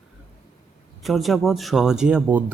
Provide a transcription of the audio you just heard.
চর্যাপদ সহজিয়া বৌদ্ধ।